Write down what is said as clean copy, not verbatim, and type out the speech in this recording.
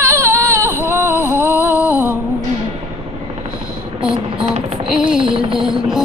And I'm feeling.